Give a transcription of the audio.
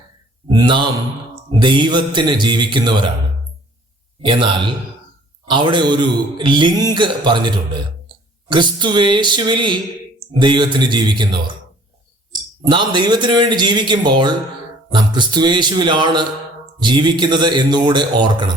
നാം ദൈവത്തിന് ജീവിക്കുന്നവരാണ്. എന്നാൽ അവിടെ ഒരു ലിങ്ക് പറഞ്ഞിട്ടുണ്ട്, ക്രിസ്തുയേശുവിൽ ദൈവത്തിന് ജീവിക്കുന്നവർ. നാം ദൈവത്തിന് വേണ്ടി ജീവിക്കുമ്പോൾ നാം ക്രിസ്തുയേശുവിലാണ് ജീവിക്കുന്നത് എന്നുകൂടെ ഓർക്കണം.